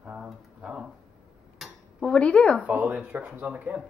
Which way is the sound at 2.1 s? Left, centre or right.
Centre.